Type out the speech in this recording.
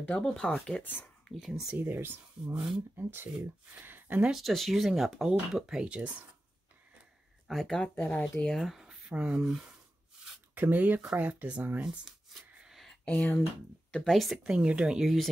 Double pockets. You can see there's 1 and 2. And that's just using up old book pages. I got that idea from Camellia Craft Designs. And the basic thing you're doing, you're using